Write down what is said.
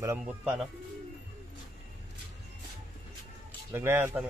Malambot pa, no? Laglayan.